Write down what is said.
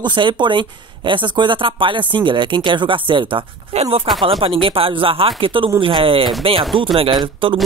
Sério, porém, essas coisas atrapalham sim, galera, quem quer jogar sério, tá? Eu não vou ficar falando pra ninguém parar de usar hack, porque todo mundo já é bem adulto, né, galera? Todo mundo.